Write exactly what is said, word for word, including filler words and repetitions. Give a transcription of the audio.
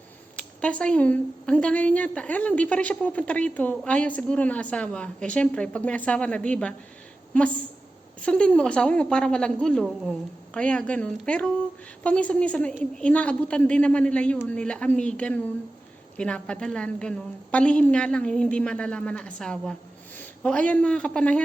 Tapos ayun, hanggang ngayon yata, eh, alam, di pa rin siya pupunta rito. Ayaw siguro na asawa. Eh syempre, pag may asawa na, di ba, mas sundin mo asawa mo para walang gulo. Oh. Kaya ganun. Pero paminsan-minsan, inaabutan din naman nila yun. Nila ami, ganun. Pinapadalan, ganun. Palihim nga lang, yung hindi malalaman ng asawa. O ayan mga kapanayan.